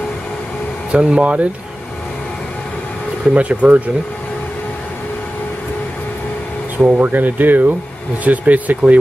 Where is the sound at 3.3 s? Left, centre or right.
Right.